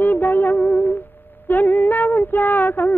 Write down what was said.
இதயம் என்னவும் தியாகம்.